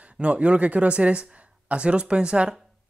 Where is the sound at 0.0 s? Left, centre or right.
Right.